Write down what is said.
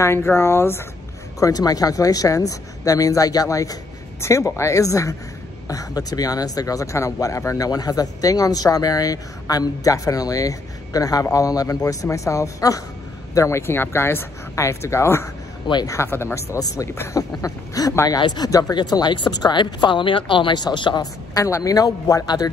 9 girls. According to my calculations, that means I get like 2 boys. But to be honest, the girls are kind of whatever. No one has a thing on Strawberry. I'm definitely gonna have all 11 boys to myself. Oh, they're waking up, guys. I have to go. Wait, half of them are still asleep. Bye, guys. Don't forget to like, subscribe, follow me on all my socials, and let me know what other